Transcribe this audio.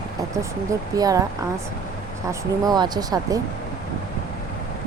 এত সুন্দর পেয়ারা, আমার শাশুড়ি মাও আছে সাথে।